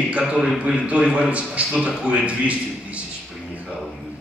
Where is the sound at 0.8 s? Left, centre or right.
Right.